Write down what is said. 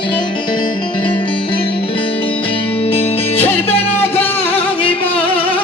Kerbela'dan.